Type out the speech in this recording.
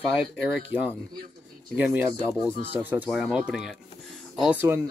5 Eric Young. Again, we have doubles and stuff, so that's why I'm opening it. Also in